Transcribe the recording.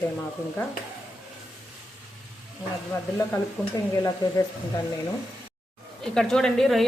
మాకు ఇంకా మధ్య మధ్యలో కలుపుకుంటూ ఇంక ఇలా చేసేసుకుంటాను నేను. ఇక్కడ చూడండి, రొయ్యలు.